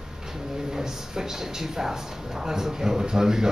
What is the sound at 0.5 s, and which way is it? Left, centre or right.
Speech, centre.